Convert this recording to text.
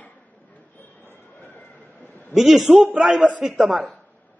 બીજી શું પ્રાઇવસી તમારે?